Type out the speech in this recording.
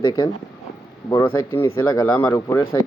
দেখেন, বড় সাইডটি নিচে লাগালাম আর উপরের সাইড।